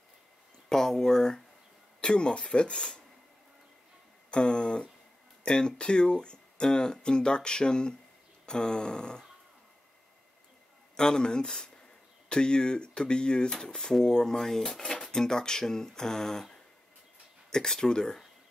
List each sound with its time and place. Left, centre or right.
0.7 s speech: centre
2.0 s speech: left
4.3 s speech: left
11.0 s speech: centre